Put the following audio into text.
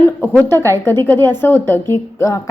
होतं काय, कधी कधी असं होतं की